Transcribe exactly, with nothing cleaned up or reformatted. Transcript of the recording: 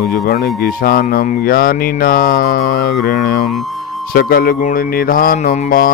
किसानं ज्ञानिनाग्रण्यं सकल गुण निधानं।